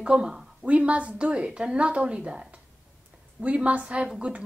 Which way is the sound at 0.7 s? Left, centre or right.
Right.